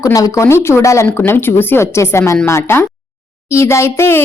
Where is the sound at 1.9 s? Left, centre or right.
Left.